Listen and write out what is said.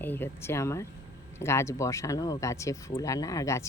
এই হচ্ছে আমার গাছ বসানো, গাছে ফুল আনা আর গাছ।